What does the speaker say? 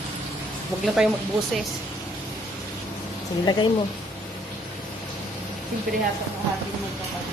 Huwag lang tayo magboses. Ilagay mo. Siyempre, hati magkapatid.